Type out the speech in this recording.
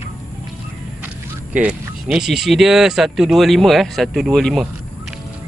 Okey, ni cc dia 125 eh, 125.